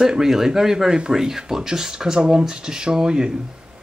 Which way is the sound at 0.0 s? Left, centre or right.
Centre.